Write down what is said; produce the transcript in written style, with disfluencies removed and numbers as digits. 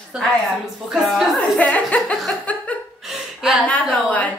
Aya, lose focus. Yeah, another one.